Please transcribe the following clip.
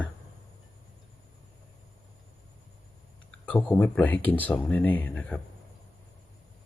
เขาคงไม่ปล่อยให้กิน2แน่ๆนะครับ